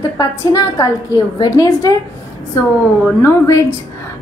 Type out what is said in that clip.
পাচ্ছি না, কালকে Wednesday, so no veg.